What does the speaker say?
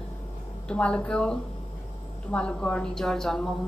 তোমালোকেও তোমালোকৰ নিজৰ জন্মভূমি।